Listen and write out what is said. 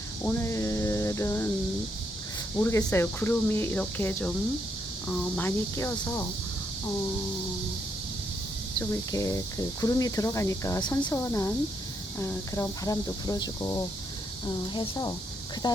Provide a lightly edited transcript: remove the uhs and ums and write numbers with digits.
오늘은 모르겠어요. 구름이 이렇게 좀 많이 끼어서 좀 이렇게 그 구름이 들어가니까 선선한 그런 바람도 불어주고 해서.